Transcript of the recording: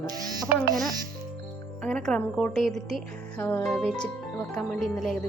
അപ്പോൾ അങ്ങനെ crumb coat ചെയ്തിട്ട് വെക്കാൻ വേണ്ടി ഇന്നലെ ഏകദേശം.